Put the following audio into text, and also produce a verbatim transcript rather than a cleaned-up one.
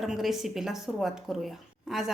तर मग रेसिपीला सुरुवात करूया. आज.